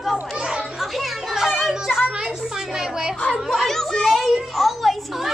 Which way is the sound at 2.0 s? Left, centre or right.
Centre.